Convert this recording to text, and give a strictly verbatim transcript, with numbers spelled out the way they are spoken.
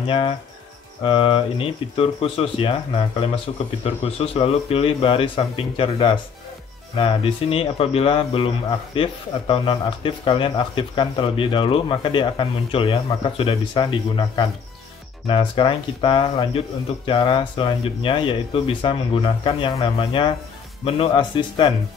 Uh, ini fitur khusus ya. Nah, kalian masuk ke fitur khusus lalu pilih baris samping cerdas. Nah, di sini apabila belum aktif atau nonaktif, kalian aktifkan terlebih dahulu, maka dia akan muncul ya, maka sudah bisa digunakan. Nah, sekarang kita lanjut untuk cara selanjutnya, yaitu bisa menggunakan yang namanya menu asisten.